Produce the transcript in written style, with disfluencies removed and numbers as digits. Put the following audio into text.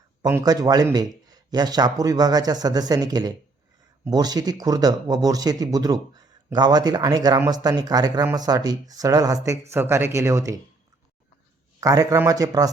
पंकज वाळिंबे या शहापूर विभागाच्या सदस्यांनी केले. बोरशेती खुर्द व बोरशेती बुद्रुक गावातील अनेक ग्रामस्थांनी कार्यक्रमासाठी सढळ हस्ते सहकार्य केले होते. कार्यक्रमाचे.